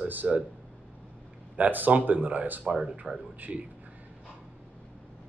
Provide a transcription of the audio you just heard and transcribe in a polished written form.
I said, that's something that I aspire to try to achieve.